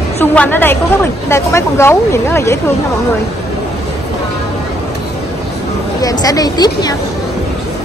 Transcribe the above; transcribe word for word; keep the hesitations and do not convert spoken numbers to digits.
Xung quanh ở đây có rất là đây có mấy con gấu nhìn rất là dễ thương nha mọi người. Giờ em sẽ đi tiếp nha.